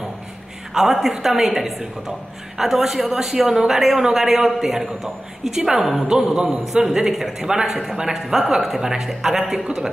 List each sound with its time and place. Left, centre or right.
0.9 s a woman's voice: centre
6.0 s a man's voice: centre